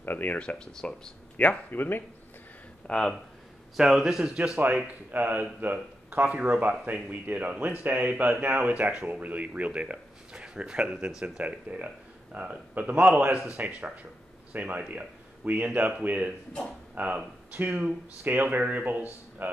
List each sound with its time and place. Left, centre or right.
0.0 s speech: left
0.4 s speech: centre
1.3 s speech: left
2.8 s speech: centre
3.7 s a man's voice: centre
4.8 s speech: right